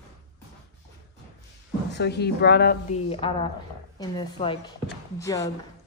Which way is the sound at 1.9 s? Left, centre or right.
Left.